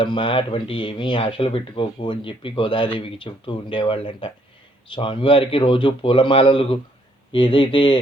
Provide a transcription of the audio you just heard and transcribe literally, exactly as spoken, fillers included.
అమ్మా, అటువంటి ఏమీ ఆశలు పెట్టుకోకు అని చెప్పి గోదాదేవికి చెబుతూ ఉండేవాళ్ళంట. స్వామివారికి రోజు పూలమాలలు ఏదైతే.